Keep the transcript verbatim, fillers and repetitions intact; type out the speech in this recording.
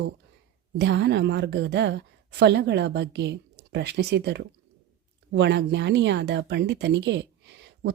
ಧ್ಯಾನ ಮಾರ್ಗದ ಫಲಗಳ ಬಗ್ಗೆ ಪ್ರಶ್ನಿಸಿದರು. ಒಣಜ್ಞಾನಿಯಾದ ಪಂಡಿತನಿಗೆ.